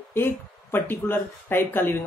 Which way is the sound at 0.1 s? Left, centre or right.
Left.